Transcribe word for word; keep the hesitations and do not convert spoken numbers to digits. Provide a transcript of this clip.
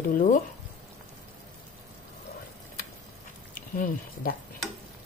Dulu. Hmm, sedap.